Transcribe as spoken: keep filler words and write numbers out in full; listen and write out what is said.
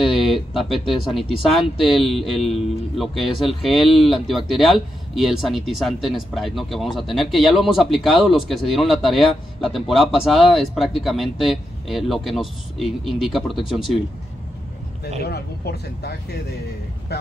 De tapete sanitizante, el, el, lo que es el gel antibacterial y el sanitizante en spray, ¿no? Que vamos a tener, que ya lo hemos aplicado, los que se dieron la tarea la temporada pasada, es prácticamente eh, lo que nos in- indica Protección Civil. ¿Le dieron algún porcentaje de